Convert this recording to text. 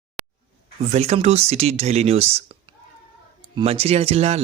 Welcome to City Daily News. Mancherial జిల్లా.